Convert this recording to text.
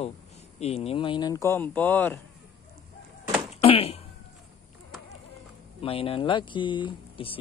Ini mainan kompor. Mainan lagi. Di